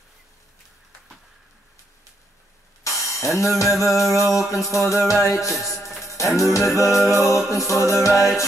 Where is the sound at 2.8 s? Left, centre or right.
Left.